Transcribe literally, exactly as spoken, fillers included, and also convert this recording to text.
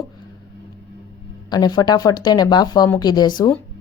અને ફટાફટ તેને બાફવા મૂકી દેશું.